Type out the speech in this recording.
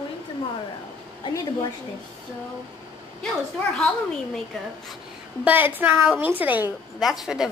Tomorrow. I need to blush this. So, yeah, let's do our Halloween makeup. But it's not Halloween today. That's for the